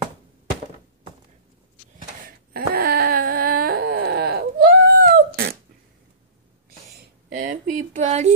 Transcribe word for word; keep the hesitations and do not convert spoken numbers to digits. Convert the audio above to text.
Ah, whoa! Everybody.